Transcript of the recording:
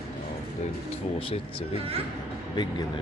Ja, det är en tvåsits i Viggen. Viggen är